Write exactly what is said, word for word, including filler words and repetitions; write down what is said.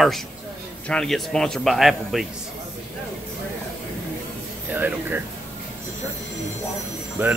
Commercial. Trying to get sponsored by Applebee's. Yeah, they don't care. But